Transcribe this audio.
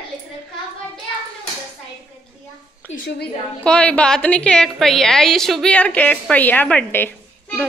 लिख रखा बर्थडे, आपने उधर साइड कर दिया। कोई बात नहीं, केक पे ही है ईशु भी और केक पे ही है बर्थडे।